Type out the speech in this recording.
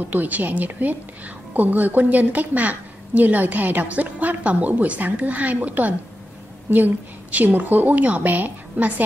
Tuổi trẻ nhiệt huyết của người quân nhân cách mạng như lời thề đọc dứt khoát vào mỗi buổi sáng thứ hai mỗi tuần. Nhưng chỉ một khối u nhỏ bé mà.